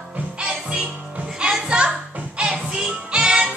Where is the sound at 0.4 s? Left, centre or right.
Centre.